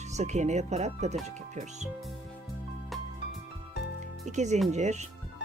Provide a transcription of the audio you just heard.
Sık iğne yaparak pıtırcık yapıyoruz. 2 zincir.